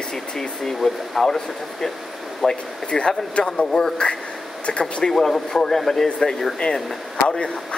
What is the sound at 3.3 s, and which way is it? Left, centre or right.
Speech, left.